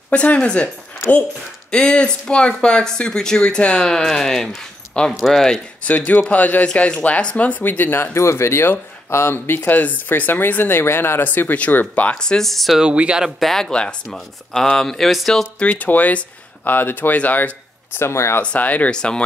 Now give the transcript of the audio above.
What time is it? Oh, it's BarkBox Super Chewer time. All right. So do apologize, guys. Last month we did not do a video because for some reason they ran out of Super Chewer boxes. So we got a bag last month. It was still 3 toys. The toys are somewhere outside or somewhere.